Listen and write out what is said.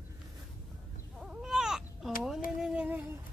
Oh, no.